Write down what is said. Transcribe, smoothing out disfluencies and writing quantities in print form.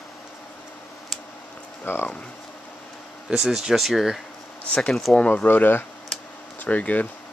This is just your second form of Rhoda. It's very good.